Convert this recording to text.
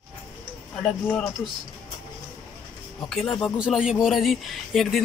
Ada 200. Oke lah, bagus lah ya Bora ji. एक दिन।